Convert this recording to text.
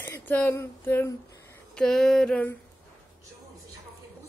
Dun, dun, dun.